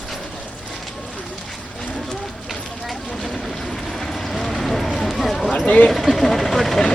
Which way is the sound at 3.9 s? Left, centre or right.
Centre.